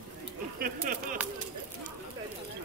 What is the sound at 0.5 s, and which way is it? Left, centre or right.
Speech, right.